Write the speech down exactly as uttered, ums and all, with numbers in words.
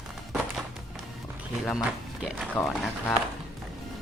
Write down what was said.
โอเคเรามาแกะก่อนนะครับ